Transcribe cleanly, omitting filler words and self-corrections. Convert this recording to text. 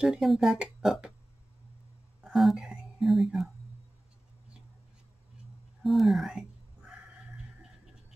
Stood him back up. Okay, here we go. All right.